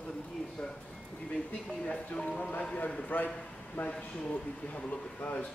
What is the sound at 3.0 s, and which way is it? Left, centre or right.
Speech, left.